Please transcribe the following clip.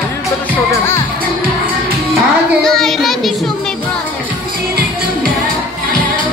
You better show them. Okay. No, I already show my brother.